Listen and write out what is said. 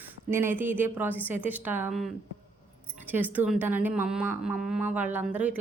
నేనైతే ఇదే ప్రాసెస్ అయితే చేస్తూ ఉంటానండి. మా అమ్మ వాళ్ళందరూ ఇట్లా.